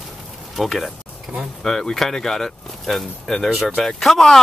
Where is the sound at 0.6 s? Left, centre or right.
Centre.